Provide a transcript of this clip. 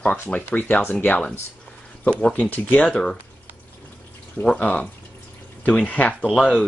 Approximately 3,000 gallons. But working together, doing half the load.